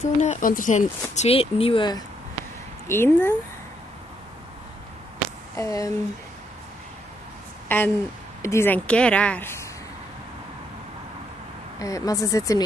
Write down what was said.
Tonen, want er zijn twee nieuwe eenden. En die zijn kei raar. Maar ze zitten nu.